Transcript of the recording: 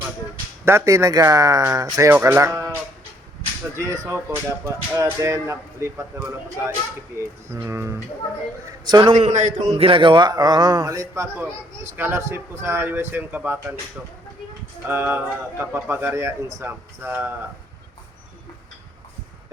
Dati nag-sayaw ka lang. Sa GSO ko dapat, then naglipat naman ako sa SKPH. Dati So nung ko na itong ginagawa, oo. Malit pa ako. Scholarship ko sa USM Kabacan ito. Kapapagarya Insam sa.